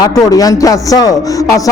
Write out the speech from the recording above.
राठोड यांच्यासह.